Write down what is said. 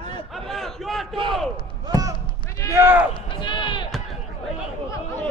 Abra, più alto!